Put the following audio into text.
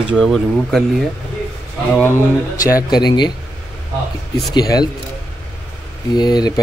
जो है वो रिमूव कर ली है। अब हम चेक करेंगे इसकी हेल्थ, ये रिपेयर।